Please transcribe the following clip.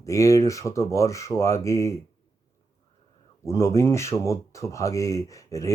150 বর্ষ আগে, ঊনবিংশ মধ্যভাগে।